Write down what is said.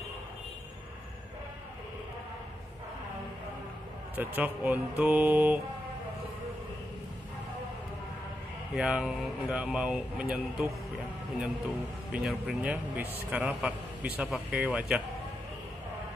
Cocok untuk yang nggak mau menyentuh ya, menyentuh fingerprintnya, karena bisa pakai wajah.